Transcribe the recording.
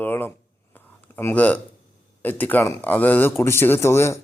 നമുക്ക് എത്തിക്കാണും. അതായത് കുടിശ്ശിക തുക.